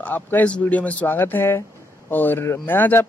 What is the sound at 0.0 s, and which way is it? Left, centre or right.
Speech, left.